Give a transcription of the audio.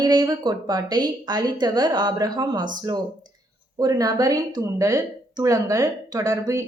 தன்னிறைவு கோட்பாட்டை அளித்தவர் Abraham Maslow. ஒரு நபரின் தூண்டல், துலங்கல், தொடர்பு.